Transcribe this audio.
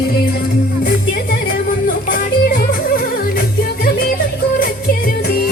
നൃത്യതരമൊന്നു പാടിടുവാൻ ഉദ്യോഗമേതും കുറയ്ക്കരുതേ.